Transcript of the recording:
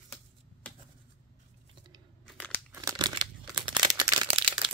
(no speech)